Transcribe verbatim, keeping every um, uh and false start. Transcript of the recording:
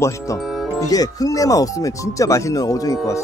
맛있다. 이게 흙내만 없으면 진짜 맛있는 어종일 것 같습니다.